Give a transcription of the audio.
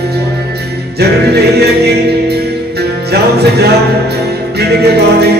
जरूरी नहीं है कि जाम से जाम पीने के बाद ही।